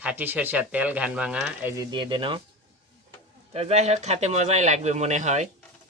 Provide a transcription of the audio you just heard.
খাঁটি সরিষার তেল ঘান ভাঙা এই যে দিয়ে দেন। তো যাই হোক, খাতে মজাই লাগবে মনে হয়।